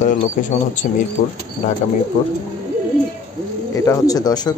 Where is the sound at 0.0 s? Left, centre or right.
Left.